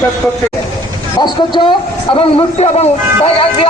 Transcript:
ভাস্কর্য এবং মূর্তি এবং।